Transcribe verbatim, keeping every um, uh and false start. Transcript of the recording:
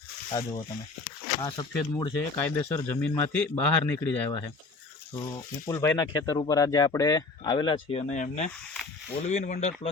આ જુઓ તમે, આ સફેદ મૂળ છે એ કાયદેસર જમીનમાંથી બહાર નીકળી જાય છે. તો વિપુલભાઈના ખેતર ઉપર આજે આપણે આવેલા છીએ અને એમને ઓલવિન વન્ડર પ્લસ.